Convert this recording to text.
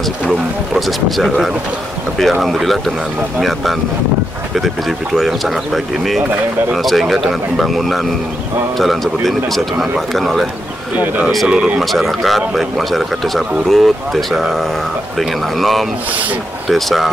Sebelum proses berjalan, tapi alhamdulillah dengan niatan PT BJB 2 yang sangat baik ini, sehingga dengan pembangunan jalan seperti ini bisa dimanfaatkan oleh seluruh masyarakat, baik masyarakat Desa Purut, Desa Ringinanom, Desa